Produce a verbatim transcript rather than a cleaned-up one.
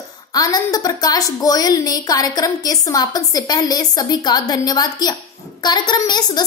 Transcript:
आनंद प्रकाश गोयल ने कार्यक्रम के समापन से पहले सभी का धन्यवाद किया। कार्यक्रम में सदस्य।